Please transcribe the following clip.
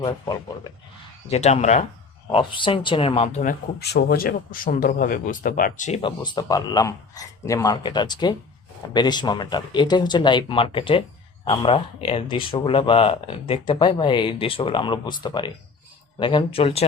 ফল করবে, যেটা আমরা অপশন চেনের মাধ্যমে খুব সহজে বা খুব সুন্দরভাবে বুঝতে পারছি বা বুঝতে পারলাম যে মার্কেট আজকে বেরিশ মোমেন্টাম। এটাই হচ্ছে লাইভ মার্কেটে আমরা এর দৃশ্যগুলো বা দেখতে পাই বা এই দৃশ্যগুলো আমরা বুঝতে পারি। দেখেন চলছে।